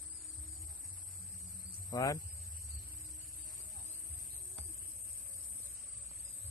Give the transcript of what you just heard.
One.